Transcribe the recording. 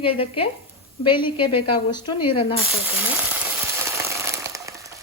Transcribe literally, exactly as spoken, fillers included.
ಈಗ ಇದಕ್ಕೆ ಬೇಯಲಿಕ್ಕೆ ಬೇಕಾಗುವಷ್ಟು ನೀರನ್ನು ಹಾಕೊಳ್ತೇನೆ.